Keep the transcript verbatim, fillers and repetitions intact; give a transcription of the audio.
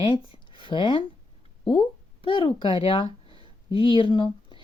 Фен у перукаря. Вірно.